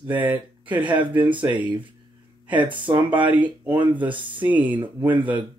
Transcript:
That could have been saved had somebody on the scene when the